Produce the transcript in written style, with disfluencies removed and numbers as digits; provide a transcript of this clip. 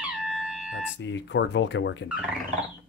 That's the Korg Volca working.